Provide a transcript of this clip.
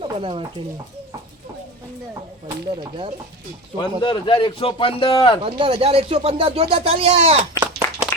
બનાવવા છે 15,100. 15,115. 15,115, જોરદાર તાલિયા.